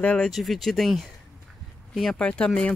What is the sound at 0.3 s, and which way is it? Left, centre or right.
Speech, centre.